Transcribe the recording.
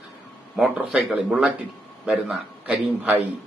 Motor സൈക്കിളിൽ ബുള്ളറ്റിൽ വരുന്ന കരീം ഭായി.